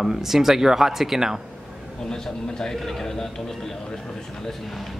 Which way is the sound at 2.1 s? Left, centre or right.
Centre.